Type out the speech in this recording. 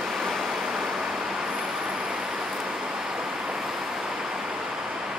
(no speech)